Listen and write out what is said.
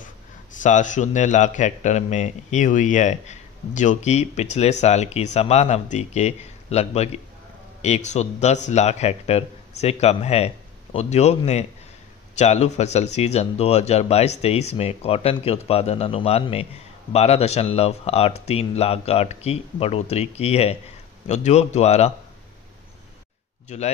70 lakh hectare में ही हुई है, जो कि पिछले साल की समान अवधि के लगभग 110 लाख हेक्टेयर से कम है। उद्योग ने चालू फसल सीजन 2022-23 में कॉटन के उत्पादन अनुमान में 12.83 लाख गांठ की बढ़ोतरी की है। उद्योग द्वारा जुलाई।